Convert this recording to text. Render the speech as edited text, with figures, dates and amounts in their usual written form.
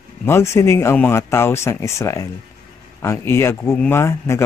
Magsiling ang mga tawo sang Israel, "Ang iya gugma.